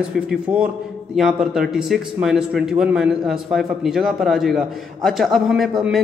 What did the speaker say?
54, यहाँ पर 36 minus 21 minus 5 अपनी जगह पर आ जाएगा। अच्छा, अब हमें